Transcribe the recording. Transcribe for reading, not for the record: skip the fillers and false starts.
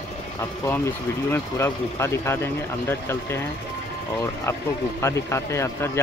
आपको हम इस वीडियो में पूरा गुफा दिखा देंगे। अंदर चलते हैं और आपको गुफा दिखाते हैं अंदर।